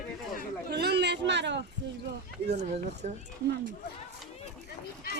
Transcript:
Match মারো। কি ধরনের ম্যাচ মারছে?